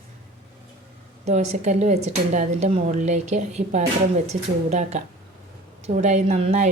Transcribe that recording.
ദോശക്കല്ല് വെച്ചിട്ടുണ്ട്. അതിന്റെ മുകളിലേക്ക് ഈ പാത്രം വെച്ച് ചൂടാക്കാം. ചൂടായി നന്നായി.